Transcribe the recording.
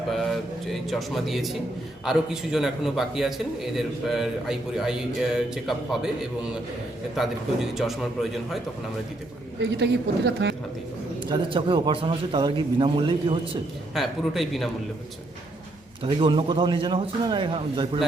এই চশমা দিয়েছি। আরও কিছুজন এখনও বাকি আছেন, এদের I check up হবে এবং তাদেরকেও যদি চশমার প্রয়োজন হয় তখন আমরা দিতে পারব। এইটা কি প্রতিটা থানা? হাতেই পাবো। যাদের চোখে অপারেশন হচ্ছে তাদের কি বিনামূল্যেই কি হচ্ছে? হ্যাঁ, পুরোটাই বিনামূল্যে হচ্ছে। তাদের কি অন্য কোথাও নিয়ে যাওয়া হচ্ছে না জয়পুরে?